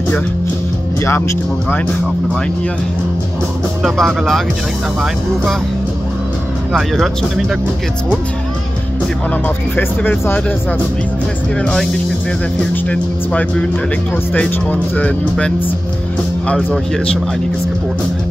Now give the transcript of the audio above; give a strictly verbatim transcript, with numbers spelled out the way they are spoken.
Hier in die Abendstimmung rein, auf den Rhein hier. Wunderbare Lage direkt am Rheinufer. Na, ihr hört schon, im Hintergrund geht's rund. Gehen wir auch nochmal auf die Festivalseite. Es ist also ein Riesenfestival eigentlich mit sehr, sehr vielen Ständen, zwei Bühnen, Elektro-Stage und äh, New Bands. Also hier ist schon einiges geboten.